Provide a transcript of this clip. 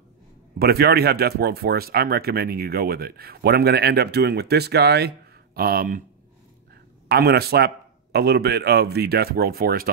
But if you already have Deathworld Forest, I'm recommending you go with it. What I'm going to end up doing with this guy, I'm going to slap a little bit of the Deathworld Forest